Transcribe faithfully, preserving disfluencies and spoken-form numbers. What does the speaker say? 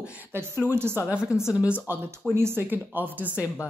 that flew into South African cinemas on the twenty-second of December.